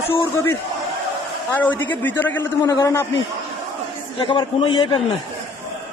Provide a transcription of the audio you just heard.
প্রচুর গভীর। আর ওইদিকে ভিতরে গেলে তো মনে করেন আপনি একেবারে কোনো ইয়ে পাবেন না।